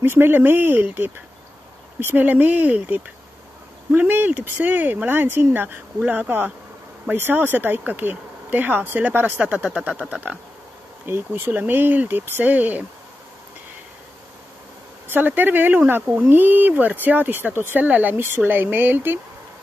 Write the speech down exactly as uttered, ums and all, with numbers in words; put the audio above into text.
Mis meile meeldib, mis meile meeldib. Mulle meeldib see, ma lähen sinna, kuule, aga ma ei saa seda ikkagi teha, sellepärast ta-ta-ta-ta-ta-ta-ta. Ei, kui sulle meeldib see. Sa oled terve elu nagu niivõrd seadistatud sellele, mis sulle ei meeldi.